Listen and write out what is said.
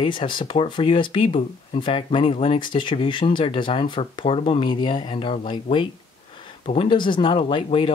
Have support for USB boot. In fact, many Linux distributions are designed for portable media and are lightweight. But Windows is not a lightweight.